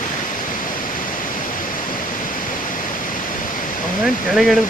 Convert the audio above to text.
ಅವನೇನು ಕೆಳಗೆ.